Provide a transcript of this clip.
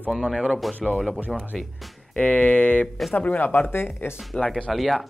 Fondo negro, pues lo pusimos así. Esta primera parte es la que salía.